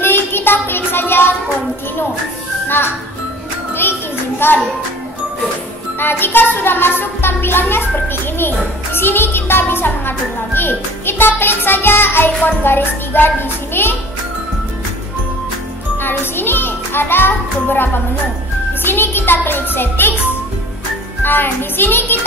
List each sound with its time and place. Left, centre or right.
0.0 s child singing: left
4.4 s music: left
5.9 s a woman's voice: left
16.0 s a woman's voice: left
21.2 s a woman's voice: left